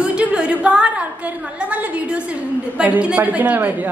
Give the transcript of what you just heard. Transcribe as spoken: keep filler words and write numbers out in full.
യൂട്യൂബിൽ ഒരുപാട് ആൾക്കാർ നല്ല നല്ല വീഡിയോസ് ഇടുന്നുണ്ട് പഠിക്കുന്നതിനെ പറ്റി. പഠിക്കണ പറ്റി.